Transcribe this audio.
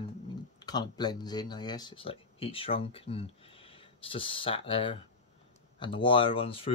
Kind of blends in, I guess. It's like heat shrunk and it's just sat there, and the wire runs through.